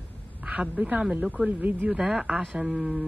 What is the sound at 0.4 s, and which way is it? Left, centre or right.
A woman's voice, right.